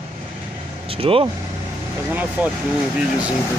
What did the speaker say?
Tirou? Fazendo uma fotinha, um videozinho.